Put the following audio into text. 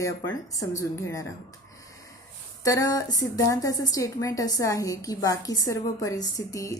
आपण समजून घेणार आहोत. तर सिद्धांताचं स्टेटमेंट असं आहे की बाकी सर्व परिस्थिती.